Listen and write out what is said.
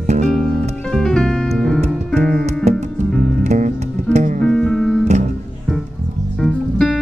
(no speech)